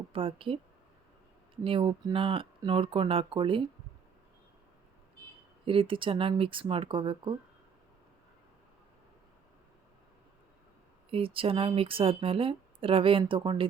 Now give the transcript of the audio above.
ಉಪ್ಪು ಹಾಕಿ, ನೀವು ಉಪ್ಪನ್ನ ನೋಡ್ಕೊಂಡು ಹಾಕ್ಕೊಳ್ಳಿ. ಈ ರೀತಿ ಚೆನ್ನಾಗಿ ಮಿಕ್ಸ್ ಮಾಡ್ಕೋಬೇಕು. ಈ ಚೆನ್ನಾಗಿ ಮಿಕ್ಸ್ ಆದಮೇಲೆ ರವೆ ಏನು ತೊಗೊಂಡಿದ್ದೆ.